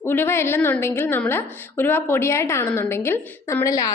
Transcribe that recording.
ഉലുവ അല്ലെന്നുണ്ടെങ്കിൽ നമ്മൾ ഉലുവ പൊടിയായിട്ടാണെന്നുണ്ടെങ്കിൽ നമ്മൾ.